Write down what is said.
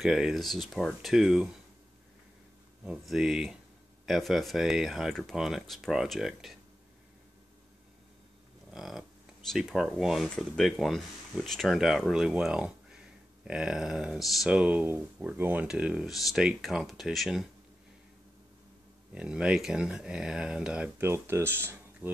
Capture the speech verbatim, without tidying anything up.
Okay, this is part two of the F F A hydroponics project. Uh, see part one for the big one, which turned out really well. And so we're going to state competition in Macon, and I built this